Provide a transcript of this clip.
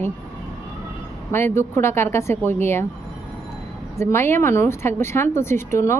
মানে দুঃখটা কার কাছে কই গিয়া, যে মাইয়া মানুষ থাকবে শান্তশিষ্ট।